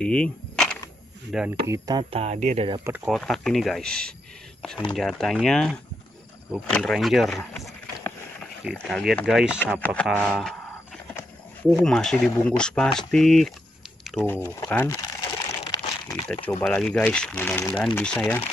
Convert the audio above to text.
Dan kita tadi ada dapat kotak ini guys. Senjatanya Lupinranger. Kita lihat guys apakah masih dibungkus plastik. Tuh kan. Kita coba lagi guys, mudah-mudahan bisa ya.